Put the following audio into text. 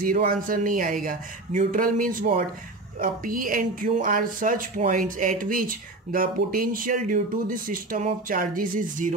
Zero answer नहीं आएगा। Neutral means what? P and Q are such points at which the potential due to the system of charges is zero.